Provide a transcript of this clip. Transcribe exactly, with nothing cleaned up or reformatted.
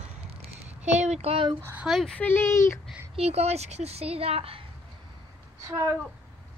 Here we go. Hopefully you guys can see that. So.